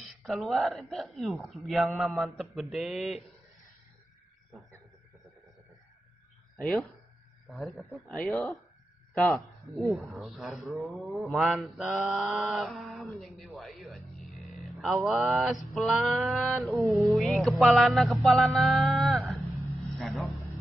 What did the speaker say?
Keluar itu. Liangna mantep gede. Ayo. Tarik atuh. Ayo. Tah. Besar, bro. Mantap. Ah, menyeng dewa ieu anjir. Awas pelan. Kepalana, kepalana. Kadok.